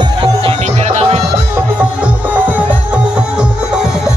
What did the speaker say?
जरा सेटिंग करत आम्ही.